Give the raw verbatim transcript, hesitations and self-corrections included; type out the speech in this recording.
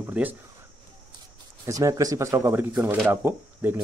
प्रदेश। इसमें कृषि फसलों का वर्गीकरण वगैरह आपको देखने।